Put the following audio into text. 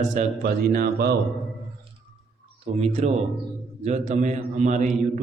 શાકભાજીના ભાવ. તો મિત્રો, જો તમે અમારી યુટ્યુબ